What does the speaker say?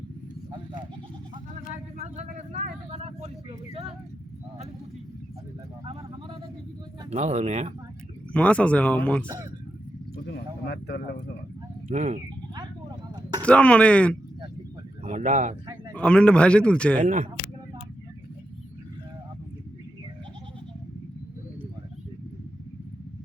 না তুমি হ্যাঁ। মাছ আছে, হ্যাঁ মাছ। হুম। তার মানে আমার ডাক। আপনি না ভাইসে তুলছে। না।